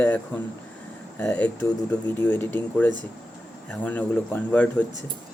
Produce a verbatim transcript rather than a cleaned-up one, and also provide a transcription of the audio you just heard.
এখন একটু দুটো ভিডিও এডিটিং করেছি, এখন ওগুলো কনভার্ট হচ্ছে।